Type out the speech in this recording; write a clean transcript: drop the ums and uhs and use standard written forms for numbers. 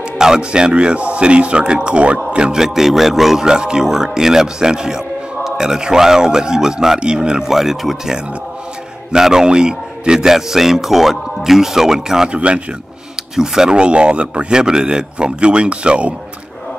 Alexandria City Circuit Court convict a Red Rose rescuer in absentia at a trial that he was not even invited to attend. Not only did that same court do so in contravention to federal law that prohibited it from doing so,